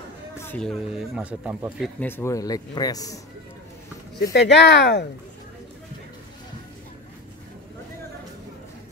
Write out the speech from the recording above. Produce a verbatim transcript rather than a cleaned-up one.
Si masa tanpa fitness boy, leg press. Si tegang.